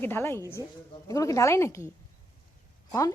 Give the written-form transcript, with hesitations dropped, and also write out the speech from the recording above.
কি ঢালাই? এই যে এগুলো কি ঢালাই নাকি? কোন?